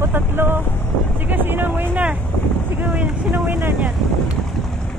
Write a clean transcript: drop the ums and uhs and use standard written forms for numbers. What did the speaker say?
Tatlo. Sige, sino ang winner? Sige, sino ang winner niyan?